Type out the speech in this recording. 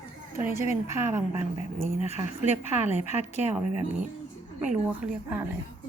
ตัวนี้จะเป็นผ้าบางๆแบบนี้นะคะเขาเรียกผ้าอะไรผ้าแก้วไหมแบบนี้ ไม่รู้ว่าเขาเรียกผ้าอะไร